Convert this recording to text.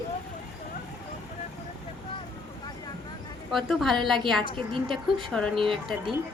কত ভালো লাগে আজকের দিনটা, খুব স্মরণীয় একটা দিন।